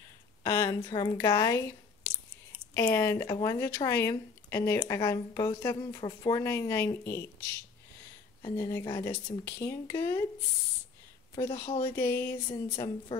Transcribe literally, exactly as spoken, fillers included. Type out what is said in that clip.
um, from Guy, and I wanted to try them, and they I got both of them for four ninety-nine each. And then I got us some canned goods for the holidays and some for